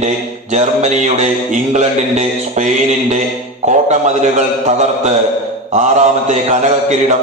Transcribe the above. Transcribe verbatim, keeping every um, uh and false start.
ജർമ്മനിയുടെ, ഇംഗ്ലണ്ടിന്റെ, സ്പെയിനിന്റെ കോട്ടമതിലുകൾ തകർത്ത് ആറാമത്തെ കനകക്കിരീടം.